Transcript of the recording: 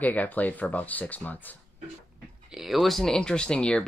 Gig I played for about 6 months. It was an interesting year.